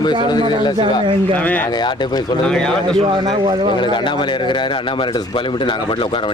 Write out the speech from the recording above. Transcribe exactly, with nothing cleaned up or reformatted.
போய் சொல்றதுக்கு இல்லை சிவா. நாங்கள் யார்கிட்ட போய் சொல்றது? எங்களுக்கு அண்ணாமலை இருக்கிறாரு, அண்ணாமலை புலம்பிட்டு நாங்கள் மட்டும் உட்கார.